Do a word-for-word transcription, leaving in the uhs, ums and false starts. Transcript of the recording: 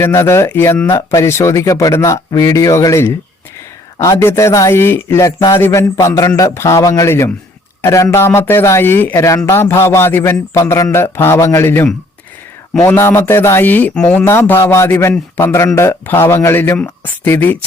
വരുന്നത് എന്ന് പരിശോധിക്കപ്പെടുന്ന വീഡിയോകളിൽ ആദ്യത്തേതായി ലഗ്നാധിപൻ പന്ത്രണ്ട് ഭാവങ്ങളിലും, രണ്ടാമത്തേതായി രണ്ടാം ഭാവാധിപൻ പന്ത്രണ്ട് ഭാവങ്ങളിലും, മൂന്നാമത്തേതായി മൂന്നാം ഭാവാധിപൻ പന്ത്രണ്ട് ഭാവങ്ങളിലും സ്ഥിതി.